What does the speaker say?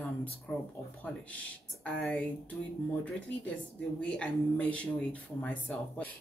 scrub or polish. I do it moderately. That's the way I measure it for myself. But